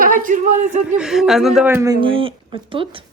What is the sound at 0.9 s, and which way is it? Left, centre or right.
A woman's voice, centre.